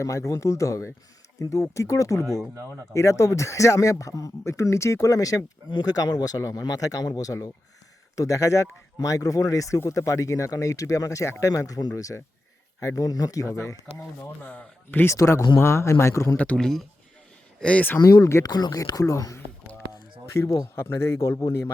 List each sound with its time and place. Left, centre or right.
0.0 s speech: left
5.8 s speech: left
8.1 s speech: left
9.0 s speech: left
13.0 s speech: left
14.0 s speech: left
15.0 s speech: left
16.6 s speech: centre
17.6 s speech: centre
18.0 s speech: left
20.7 s speech: left